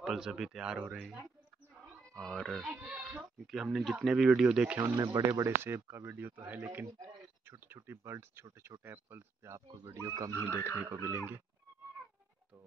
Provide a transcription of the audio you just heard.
Apples अभी तैयार हो रहे हैं। और क्योंकि हमने जितने भी वीडियो देखे हैं उनमें बड़े बड़े सेब का वीडियो तो है, लेकिन छोटी छोटी बर्ड्स, छोटे छोटे एप्पल्स पे आपको वीडियो कम ही देखने को मिलेंगे। तो।